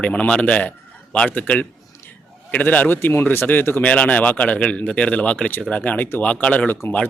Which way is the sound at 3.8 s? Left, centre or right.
Left.